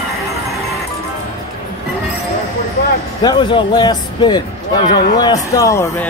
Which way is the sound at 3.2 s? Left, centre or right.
Centre.